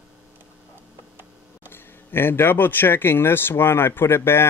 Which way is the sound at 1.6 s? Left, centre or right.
Left.